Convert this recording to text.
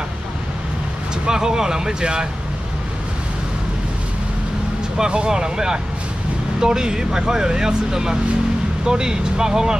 100块敢有人欲食的？100块敢有人欲爱？多利鱼100块有人要吃的吗？多利鱼100块敢有。